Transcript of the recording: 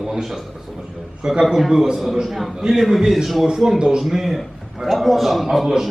Он и сейчас так освобожден. Как он был освобожден. Да. Или мы весь жилой фонд должны Обложить. Обложить.